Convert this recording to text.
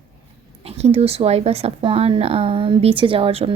কিন্তু সোয়াইবা সাফওয়ান বিচে যাওয়ার জন্য।